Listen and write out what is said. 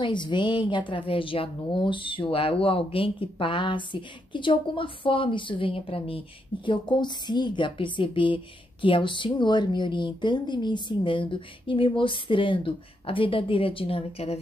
Venha através de anúncio ou alguém que passe, que de alguma forma isso venha para mim e que eu consiga perceber que é o Senhor me orientando e me ensinando e me mostrando a verdadeira dinâmica da